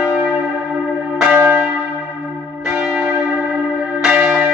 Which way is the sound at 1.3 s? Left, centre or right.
Right.